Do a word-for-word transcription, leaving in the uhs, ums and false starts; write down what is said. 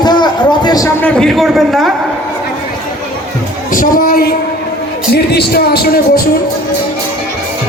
রথের সামনে ভিড় করবেন না, সবাই নির্দিষ্ট আসনে বসুন।